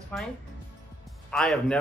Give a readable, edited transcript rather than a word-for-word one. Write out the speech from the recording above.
Fine. I have never.